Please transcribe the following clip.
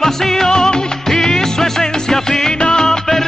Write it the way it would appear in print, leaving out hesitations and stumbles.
Pasión y su esencia fina.